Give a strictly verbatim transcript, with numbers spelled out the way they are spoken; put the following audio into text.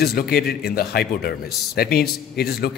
It is located in the hypodermis. That means it is located